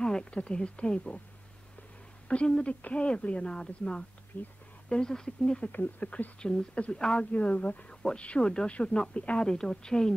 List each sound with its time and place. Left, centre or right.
0.0 s speech: centre
2.2 s speech: left
4.3 s speech: left
4.8 s speech: centre
5.7 s speech: left
9.5 s speech: centre